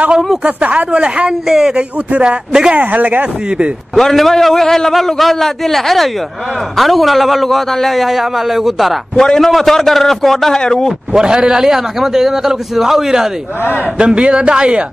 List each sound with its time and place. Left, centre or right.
0.6 s speech: right
1.5 s a man's voice: centre
2.7 s speech: right
3.9 s a man's voice: centre
9.1 s a man's voice: centre
11.1 s a man's voice: centre
13.9 s speech: right